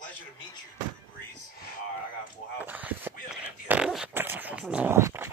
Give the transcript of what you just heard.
Pleasure to meet you, Drew Brees. All right, I got a full house. We have an empty house.